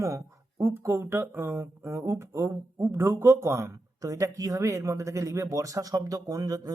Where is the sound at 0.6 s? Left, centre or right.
Right.